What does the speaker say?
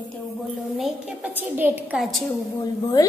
તેવું બોલો નહીં કે પછી ડેટકા જેવું બોલ બોલ.